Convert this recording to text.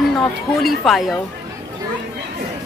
Of holy fire.